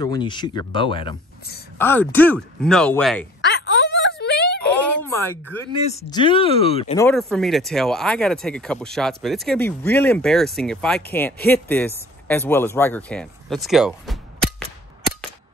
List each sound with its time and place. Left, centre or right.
0.0 s speech: centre
3.3 s a sound: left
5.0 s speech: centre
7.1 s speech: centre